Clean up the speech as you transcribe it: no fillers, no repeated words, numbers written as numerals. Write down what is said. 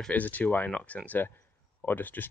If it is a two-wire knock sensor or just